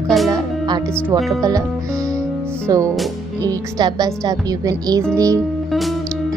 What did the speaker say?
Color, artist watercolor. So step by step you can easily